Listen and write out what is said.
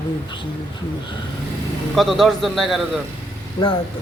কত, 10 জন না 11 জন? না।